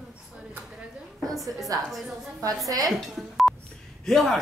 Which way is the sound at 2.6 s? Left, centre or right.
Right.